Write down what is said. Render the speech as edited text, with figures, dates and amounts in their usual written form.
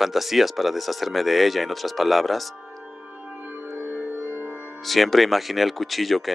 Fantasías para deshacerme de ella, en otras palabras. Siempre imaginé el cuchillo que